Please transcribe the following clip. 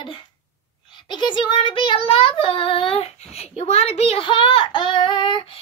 Because you want to be a lover. You want to be a hearter.